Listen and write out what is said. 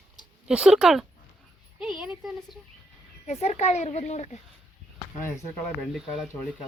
ಹೆಸರು ಕಾಳು. ಏ, ಏನಿತ್ತು ನನ್ನ ಹೆಸರು? ಹೆಸರು ಕಾಳು ಇರ್ಬೋದು ನೋಡಕ. ಹಾಂ, ಹೆಸರು ಕಾಳ, ಬೆಂಡೆ ಕಾಳ, ಚೋಳಿ ಕಾಳು.